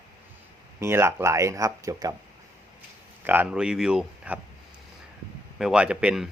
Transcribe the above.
มีหลากหลายนะครับเกี่ยวกับ การรีวิวนะครับ ไม่ว่าจะเป็น